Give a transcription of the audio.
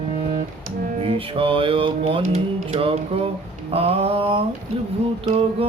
বিষয় পঞ্চক আর ভূত।